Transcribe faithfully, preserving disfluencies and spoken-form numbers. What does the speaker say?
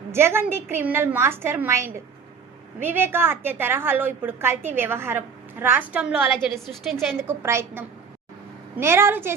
Jagan the criminal master mind. Viveka హత్య తరహాలో ఇప్పుడు కల్తీ వ్యవహారం. రాష్ట్రంలో అలజడి సృష్టించేందుకు ప్రయత్నం. నేరాలు చేసే.